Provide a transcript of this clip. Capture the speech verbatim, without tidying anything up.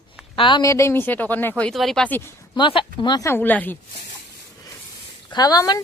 આ મેં દઈમી સેટો કરી નાખો. એ તો વારી પાછી માથા માથા ઉલારી ખાવા મન.